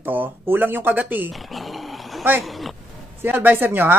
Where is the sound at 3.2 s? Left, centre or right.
Right.